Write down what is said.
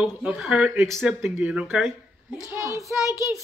Of her accepting it, okay? Okay, so I can.